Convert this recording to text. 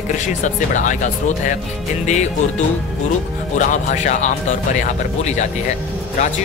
कृषि सबसे बड़ा आय का स्रोत है। हिंदी, उर्दू, कुरुख, उरांव भाषा आमतौर पर यहाँ पर बोली जाती है। रांची।